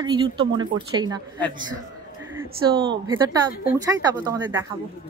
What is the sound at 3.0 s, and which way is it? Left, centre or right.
Speech, centre.